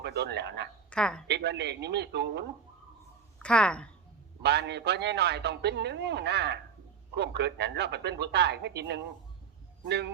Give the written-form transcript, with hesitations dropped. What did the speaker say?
ไปโดนแล้วนะ ค่ะ คิดว่าเลขนี้มีศูนย์ ค่ะ บ้านนี้พ่อใหญ่หน่อยต้องเป็นหนึ่งนะความคิดนั้นเราไปเป็นผู้ชายให้ที่หนึ่งหนึ่ง